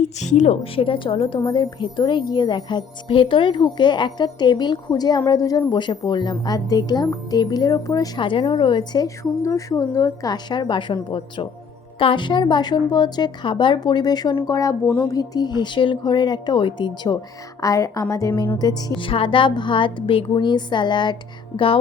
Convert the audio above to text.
ছিল সেটা চলো তোমাদের ভেতরে গিয়ে দেখাচ্ছি। ভেতরে ঢুকে একটা টেবিল খুঁজে আমরা দুজন বসে পড়লাম আর দেখলাম টেবিলের ওপরে সাজানো রয়েছে সুন্দর সুন্দর কাঁসার বাসনপত্র। কাঁসার বাসনপত্রে খাবার পরিবেশন করা বনভীতি হেসেল ঘরের একটা ঐতিহ্য। আর আমাদের মেনুতে ছিল সাদা ভাত, বেগুনি স্যালাড, গাও।